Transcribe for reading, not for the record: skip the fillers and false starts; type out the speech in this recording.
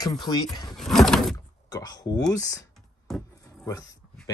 Complete. Got a hose with